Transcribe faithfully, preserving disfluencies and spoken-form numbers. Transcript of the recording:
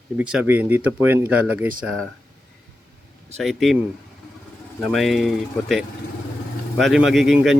Ibig sabihin, dito po yan ilalagay sa sa itim na may puti. Bali magiging ganyan.